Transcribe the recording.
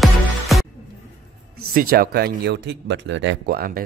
Xin chào các anh yêu thích bật lửa đẹp của Ambe.